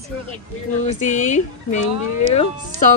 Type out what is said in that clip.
Woozi, Mingyu,